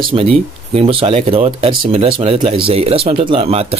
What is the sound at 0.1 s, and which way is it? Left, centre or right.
Speech, right.